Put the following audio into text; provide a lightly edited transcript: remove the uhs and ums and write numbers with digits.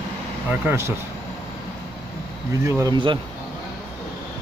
Arkadaşlar, videolarımıza.